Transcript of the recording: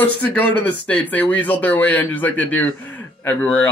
To go to the States. They weaseled their way in just like they do everywhere